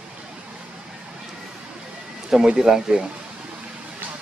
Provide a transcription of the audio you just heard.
ចាំមួយទៀតឡើងជើង។